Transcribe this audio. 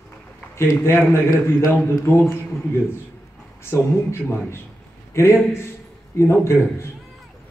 Que a eterna gratidão de todos os portugueses, que são muitos mais, crentes e não crentes.